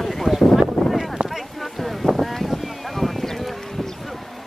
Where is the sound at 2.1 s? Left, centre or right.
Centre.